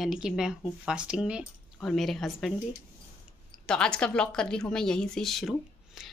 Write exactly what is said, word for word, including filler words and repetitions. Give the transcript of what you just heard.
यानी कि मैं हूँ फास्टिंग में और मेरे हस्बैंड भी। तो आज का व्लॉग कर रही हूँ मैं यहीं से शुरू।